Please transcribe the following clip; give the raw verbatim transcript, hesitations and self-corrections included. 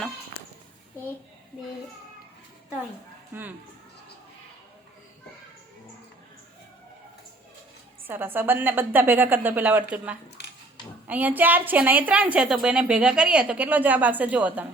એક, બે, ત્રણ. હમ સરસ. હવે બંને બધા ભેગા કરી દો પેલા વર્તુળમાં. અહીંયા ચાર છે ને અહીંયા ત્રણ છે, તો બેને ભેગા કરીએ તો કેટલો જવાબ આવશે જુઓ તમે.